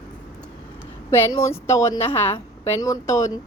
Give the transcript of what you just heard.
แหวน moonstone นะคะ แหวน moonstone